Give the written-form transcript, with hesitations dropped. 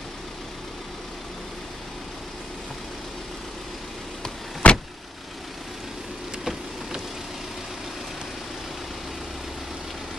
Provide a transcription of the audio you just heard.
(no speech)